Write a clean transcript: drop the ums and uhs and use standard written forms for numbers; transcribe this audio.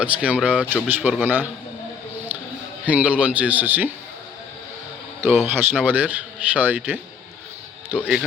আজকে আমরা 24 পরগনা হিঙ্গলগঞ্জে এসেছি, তো হাসনাবাদের সাইডে। তো